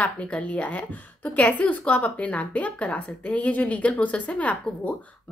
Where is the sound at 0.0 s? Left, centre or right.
Left.